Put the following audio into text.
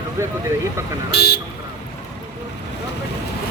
నువ్వే కొద్దిగా ఈ పక్కన.